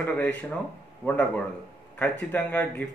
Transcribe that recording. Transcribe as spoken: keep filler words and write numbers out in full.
Ration ఉండకూడదు. ఖచ్చితంగా gift.